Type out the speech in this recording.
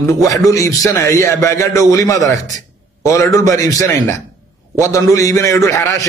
Wax dhul iibsanaya abaagadhow weli maad aragti oo le dhul baan iibsanaynaa, waddan dhul iibinaya, dhul xaraash.